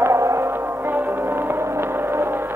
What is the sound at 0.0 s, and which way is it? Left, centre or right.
Music, right.